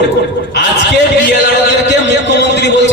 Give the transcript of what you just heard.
আজকে বিএলআরওদেরকে মুখ্যমন্ত্রী বলছে।